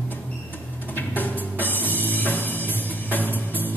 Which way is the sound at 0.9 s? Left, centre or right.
Left.